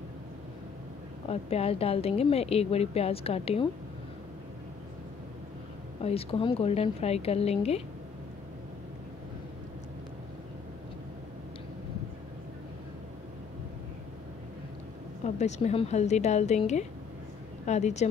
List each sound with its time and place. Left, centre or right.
1.3 s a woman's voice: centre
6.0 s a woman's voice: centre
15.2 s a woman's voice: centre